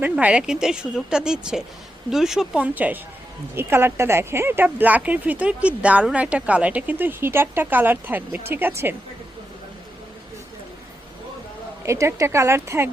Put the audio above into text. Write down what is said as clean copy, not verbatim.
ভাইরা কিন্তু এই সুযোগটা দিচ্ছে। 250। এই কালারটা দেখেন, এটা ব্ল্যাকের ভিতরে কি দারুণ একটা কালার, এটা কিন্তু হিট একটা কালার থাকবে, ঠিক আছে? এটা একটা কালার থাকবে।